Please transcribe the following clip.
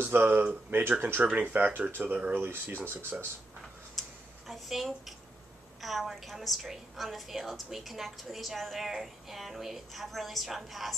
The major contributing factor to the early season success? I think our chemistry on the field. We connect with each other and we have really strong.